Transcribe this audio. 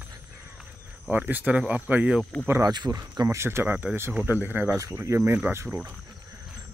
और इस तरफ आपका ये ऊपर राजपुर कमर्शियल चला जाता है, जैसे होटल देख रहे हैं राजपुर, ये मेन राजपुर रोड।